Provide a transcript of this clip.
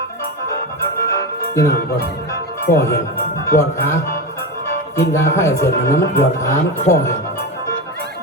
กินน้ำก่อน คอแห้ง ปวดขา กินยาคลายเส้นอันนั้นมันปวดขา มันคอแห้ง